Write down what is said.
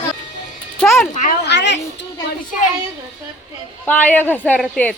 चल, पाय घसरतेत.